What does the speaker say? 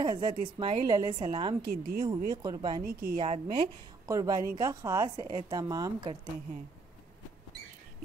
हज़रत इस्माईल अलैहिस्सलाम की दी हुई क़ुरबानी की याद में क़ुरबानी का ख़ास एहतमाम करते हैं।